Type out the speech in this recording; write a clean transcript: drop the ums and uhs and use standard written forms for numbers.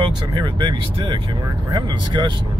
Folks, I'm here with Baby Stick, and we're having a discussion. We're